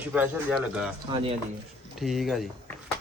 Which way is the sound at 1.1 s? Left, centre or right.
Right.